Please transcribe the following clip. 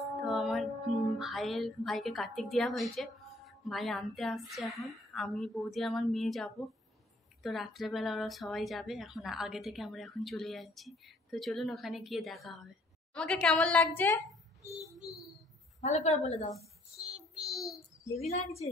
তো আমার ভাইকে কার্তিক দেওয়া হয়েছে, ভাই আনতে আসছে এখন। আমি বৌদি আমার মেয়ে যাব। তো রাত্রেবেলা ওরা সবাই যাবে, এখন আগে থেকে আমরা এখন চলে যাচ্ছি। তো চলুন ওখানে গিয়ে দেখা হবে। আমাকে কেমন লাগছে ভালো করে বলে দাও। হেভি লাগছে।